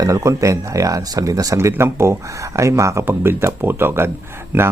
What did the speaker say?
Content. Ayan, saglit na saglit lang po ay makakapag-build up po ito agad ng